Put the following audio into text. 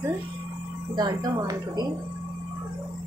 దాంట్లో మాదొకటి.